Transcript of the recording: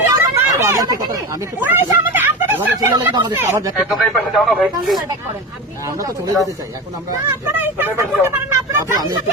আমি একটু কথা বলি। এভাবে চিল্লালে কিন্তু আমাদের আবার ব্যাক করতে হবে। আমরা তো চলে যেতে চাই এখন আমরা। আপু, আমি একটু।